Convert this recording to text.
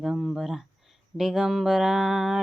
Digambara Digambara.